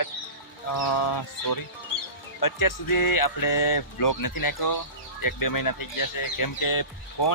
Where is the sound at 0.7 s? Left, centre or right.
Left.